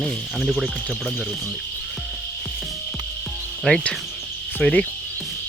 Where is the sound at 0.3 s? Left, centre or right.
Centre.